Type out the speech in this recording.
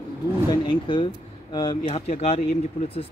Du und dein Enkel, ihr habt ja gerade eben die Polizisten.